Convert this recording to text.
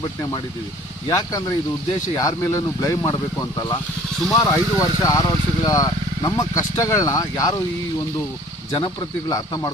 ಪ್ರತಿಭಟನೆ ಮಾಡಿದ್ದೀವಿ. ಯಾಕಂದರೆ ಇದು ಉದ್ದೇಶ ಯಾರ ಮೇಲೂ ಬ್ಲೇಮ್ ಮಾಡಬೇಕು ಅಂತಲ್ಲ. ಸುಮಾರು 5 ವರ್ಷ, 6 ವರ್ಷಗಳ ನಮ್ಮ ಕಷ್ಟಗಳನ್ನ ಯಾರು ಈ ಒಂದು ಜನಪ್ರತಿನಿಧಿಗಳು ಅರ್ಥ.